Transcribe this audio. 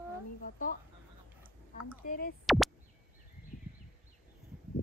お見事。安定です。